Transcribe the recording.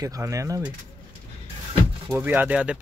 के खाने हैं ना अभी, वो भी आधे आधे।